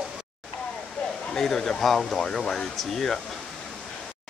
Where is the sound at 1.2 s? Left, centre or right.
Centre.